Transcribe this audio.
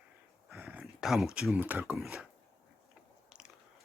다 먹지는 못할 겁니다.